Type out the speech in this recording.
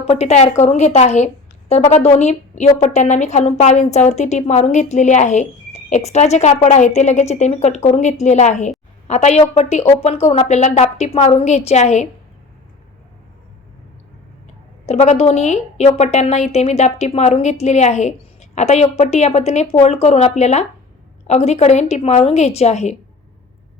पट्टी तयार करून घेत आहे. तर बघा, दोन्ही योगपट्ट्यांना मी खालून 0.25 इंचावरती टीप मारून घेतलेली आहे. एक्स्ट्रा जे कापड आहे ते लगेच इथे मी कट करून घेतलेलं आहे. आता योगपट्टी ओपन करून आपल्याला दाबटीप मारून घ्यायची आहे. तर बघा, दोन्ही योगपट्ट्यांना इथे मी दाबटीप मारून घेतलेली आहे. आता योगपट्टी या पद्धतीने फोल्ड करून आपल्याला अगदी कडेने टीप मारून घ्यायची आहे.